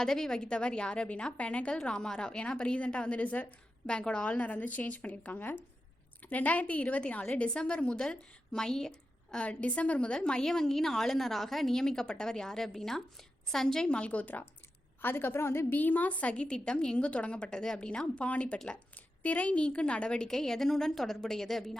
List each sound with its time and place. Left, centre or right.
0.0 s a woman's voice: centre
14.0 s a woman's voice: left
15.0 s a woman's voice: left
15.7 s a woman's voice: left; by 21.8 s centre